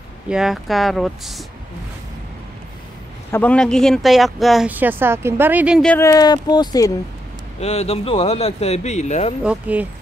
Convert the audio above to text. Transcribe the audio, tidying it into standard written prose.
Yeah, carrots. Habang naghihintay siya sa akin. Bari din der pusin. De blåa har lagt dig i bilen. Okay.